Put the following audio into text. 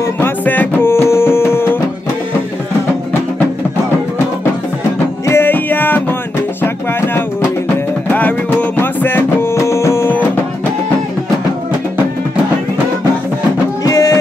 Moseko. Yeah, Monday, Shakpana Orile, Ariwo Moseko. Yeah.